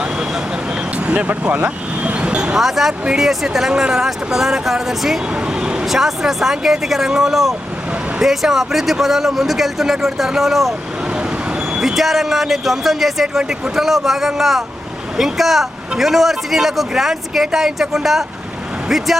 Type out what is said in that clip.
నేను పట్టుకోవాలా? ఆజాద్ పీడిఎస్ తెలంగాణ రాష్ట్ర ప్రధాన కార్యదర్శి. శాస్త్ర సాంకేతిక రంగంలో దేశం అభివృద్ధి పదంలో ముందుకెళ్తున్నటువంటి తరుణంలో విద్యారంగాన్ని ధ్వంసం చేసేటువంటి కుట్రలో భాగంగా ఇంకా యూనివర్సిటీలకు గ్రాంట్స్ కేటాయించకుండా విద్యా